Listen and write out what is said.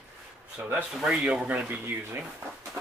So that's the radio we're going to be using.